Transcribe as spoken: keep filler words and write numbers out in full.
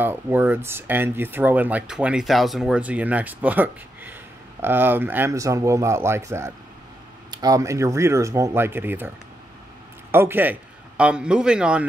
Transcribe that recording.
words and you throw in like twenty thousand words in your next book. Um, Amazon will not like that. Um, and your readers won't like it either. Okay, um, moving on.